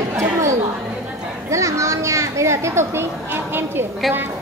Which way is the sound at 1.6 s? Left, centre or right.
Right.